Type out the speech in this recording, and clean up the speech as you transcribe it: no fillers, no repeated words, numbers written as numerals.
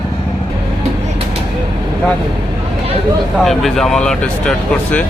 MV জামালহাট start করছে।